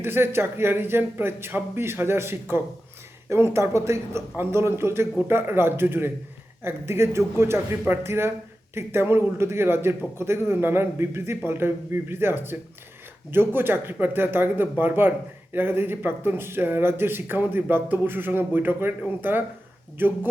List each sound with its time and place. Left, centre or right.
0.0 s speech: right